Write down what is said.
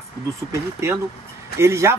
Do Super Nintendo, ele já